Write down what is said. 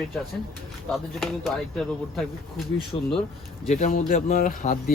চাচ্ছেন তাদের জন্য কিন্তু আরেকটা রোবট থাকবে খুবই সুন্দর, যেটার মধ্যে আপনার হাত দিয়ে।